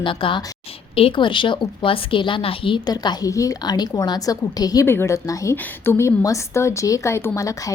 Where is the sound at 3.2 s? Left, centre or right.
Left.